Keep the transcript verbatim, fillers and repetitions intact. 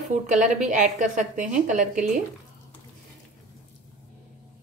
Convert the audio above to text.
Food colour भी add कर सकते हैं कलर के लिए।